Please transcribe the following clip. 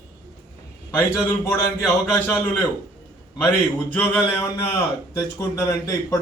పై చదువులు పోవడానికి అవకాశాలు లేవు. మరి ఉద్యోగాలు ఏమన్నా తెచ్చుకుంటున్నారంటే ఇప్పటి.